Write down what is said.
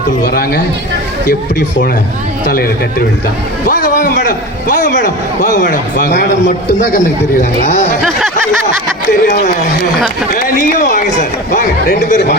வராங்க. எப்படி போன தலையில கட்டு வேண்டியதான். வாங்க வாங்க மேடம், வாங்க மேடம், வாங்க மேடம், வாங்க. மேடம் மட்டும்தான் கண்ணுக்கு தெரியுறாங்களா? ஐயா, தெரியாம. நீங்களும் வாங்க சார், வாங்க, ரெண்டு பேரும் வாங்க.